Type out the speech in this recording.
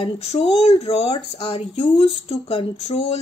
Control rods are used to control